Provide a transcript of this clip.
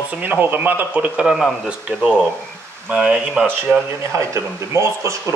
墨の方がまだこれからなんですけど、まあ、今仕上げに入ってるんで、もう少し黒。